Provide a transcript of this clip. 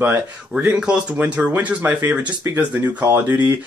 But we're getting close to winter. Winter's my favorite just because the new Call of Duty.